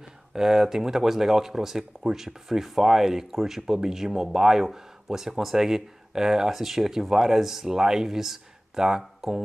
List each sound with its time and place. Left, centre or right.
0.3 s speech: centre